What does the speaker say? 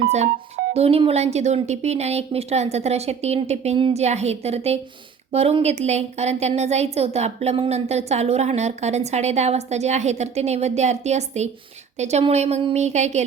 दोन्ही मुलांचे दोन टिफिन आणि एक मिस्टरांचा, तर असे तीन टिफिन जे आहे तर ते भरून घेतले, कारण त्यांना जायचं होतं. आपलं मग नंतर चालू राहणार, कारण 10:30 वाजता जे आहे तर ते नैवेद्य आरती असते. त्याच्यामुळे मग मी काय केलं.